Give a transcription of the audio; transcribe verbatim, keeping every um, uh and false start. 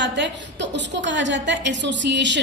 है तो उसको कहा जाता है एसोसिएशन।